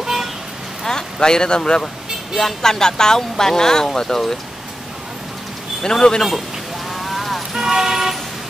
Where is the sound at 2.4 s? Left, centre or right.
Centre.